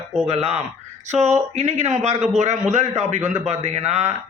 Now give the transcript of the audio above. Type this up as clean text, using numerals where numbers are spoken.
போகலாம். ஸோ இன்றைக்கி நம்ம பார்க்க போகிற முதல் டாபிக் வந்து பார்த்தீங்கன்னா,